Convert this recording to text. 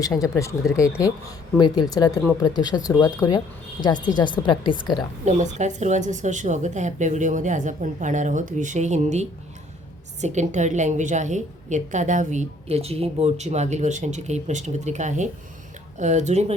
विषयांच्या प्रश्नपत्रिका इथे मिळतील. चला तर मग प्रत्यक्षात सुरुवात करूया. जास्तीत जास्त प्रॅक्टिस करा. नमस्कार सर्वांचं सर, स्वागत आहे आपल्या व्हिडिओमध्ये. आज आपण पाहणार आहोत विषय हिंदी second third language आहे, इयत्ता 10वी याची ही बोर्डची मागील वर्षांची काही प्रश्नपत्रिका आहे. जुनी.